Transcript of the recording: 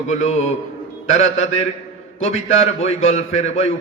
গুলো তারা তাদের কবিতার বই, গল্পের বই।